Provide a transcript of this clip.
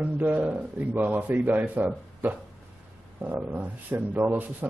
And you can buy them off eBay for, I don't know, $7 or something.